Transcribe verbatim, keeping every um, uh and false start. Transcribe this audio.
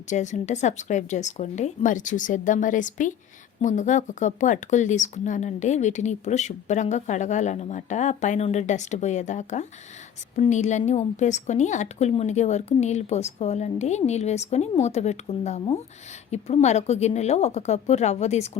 చేస్తుంటే సబ్స్క్రైబ్ చేసుకోండి. మరి చూసేద్దామా రెసిపీ. ముందుగా ఒక కప్పు అటుకులు తీసుకున్నానండి. వీటిని ఇప్పుడు శుభ్రంగా కడగాలన్నమాట, పైన ఉండే డస్ట్ పోయేదాకా. ఇప్పుడు నీళ్ళన్నీ వంపేసుకొని అటుకులు మునిగే వరకు నీళ్ళు పోసుకోవాలండి. నీళ్ళు వేసుకొని మూత పెట్టుకుందాము. ఇప్పుడు మరొక గిన్నెలో ఒక కప్పు రవ్వ తీసుకున్నాను.